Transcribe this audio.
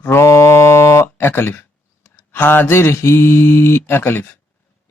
র একালিফ, হাজির হি একালিফ।